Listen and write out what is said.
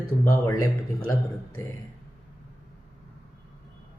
ತುಂಬ ಒಳ್ಳೆಯ ಪ್ರತಿಫಲ ಬರುತ್ತೆ.